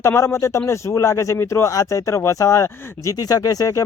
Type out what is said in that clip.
તમારા મતે તમને શું લાગે છે મિત્રો, આ ચૈતર વસાવા જીતી શકે છે કે?